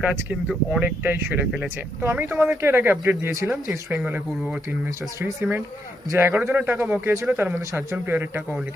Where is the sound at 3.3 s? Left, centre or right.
Right.